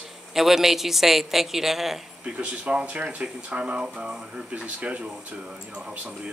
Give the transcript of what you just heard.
And what made you say thank you to her? Because she's volunteering, taking time out in her busy schedule to help somebody.